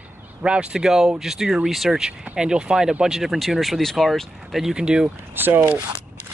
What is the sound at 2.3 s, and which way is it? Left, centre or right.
Speech, right.